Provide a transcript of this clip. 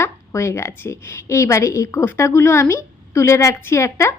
হয়ে গেছে। এইবারে এই কোফতাগুলো আমি তুলে রাখছি একটা।